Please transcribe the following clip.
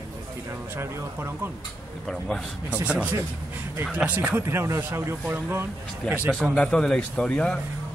El tiranosaurio porongón. El porongón. Ese es el clásico tiranosaurio porongón. Hostia, esto es un dato de la historia.